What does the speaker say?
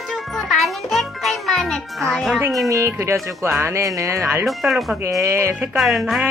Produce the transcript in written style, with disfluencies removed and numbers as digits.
주고 나는 색깔만 했어요. 아, 선생님이 그려주고 안에는 알록달록하게 색깔은 하얀.